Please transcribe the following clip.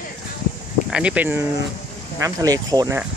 อันนี้เป็น น้ำทะเลโคลนนะฮะ